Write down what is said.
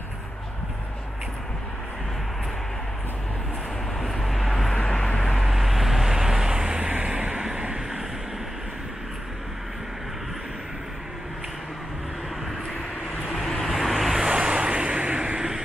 (no speech)